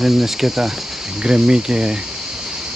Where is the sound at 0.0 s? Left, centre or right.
Centre.